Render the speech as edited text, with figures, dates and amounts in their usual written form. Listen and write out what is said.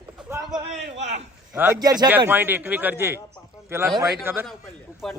11 second. 11.21 કરજે. પેલા point ખબર.